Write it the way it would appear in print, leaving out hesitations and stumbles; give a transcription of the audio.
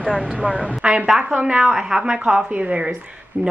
Done tomorrow. I am back home now. I have my coffee. There's no